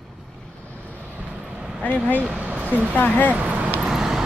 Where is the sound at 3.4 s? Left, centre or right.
Right.